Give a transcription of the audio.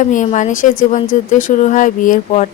মেয়ে মানুষের জীবন যুদ্ধ শুরু হয় বিয়ের পর।